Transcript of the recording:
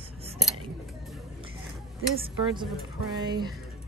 Staying. This Birds of a Prey.